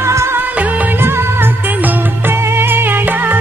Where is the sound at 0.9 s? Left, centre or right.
Right.